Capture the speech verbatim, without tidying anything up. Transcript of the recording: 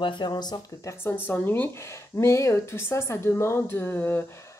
Va faire en sorte que personne s'ennuie, mais euh, tout ça, ça demande euh,